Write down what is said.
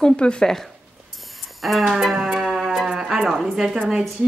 Qu'on peut faire? Alors, les alternatives.